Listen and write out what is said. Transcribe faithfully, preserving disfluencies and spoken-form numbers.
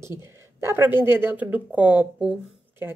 Dá pra vender dentro do copo, que é